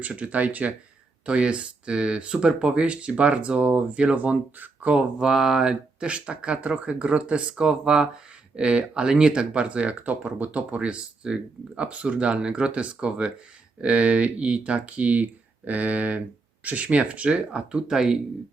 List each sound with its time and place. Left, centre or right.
0.0 s speech: right
4.9 s speech: centre
6.1 s speech: right